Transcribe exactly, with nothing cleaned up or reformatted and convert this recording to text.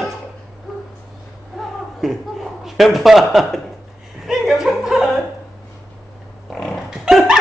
แพมเพิร์ส นี่ไงแพมเพิร์ส